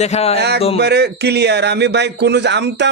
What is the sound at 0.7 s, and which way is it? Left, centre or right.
Speech, right.